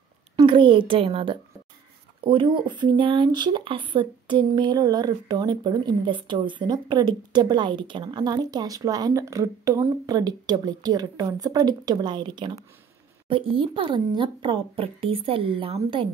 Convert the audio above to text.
Create ചെയ്യുന്നത്. ഒരു financial അസറ്റിന്മേലുള്ള return എപ്പോഴും ഇൻവെസ്റ്റേഴ്സിന് പ്രഡിക്റ്റബിൾ ആയിരിക്കണം. അതാണ് cash flow and return predictability. Returns predictable ആയിരിക്കണം. അപ്പോൾ ഈ പറഞ്ഞ പ്രോപ്പർട്ടീസ് എല്ലാം തന്നെ.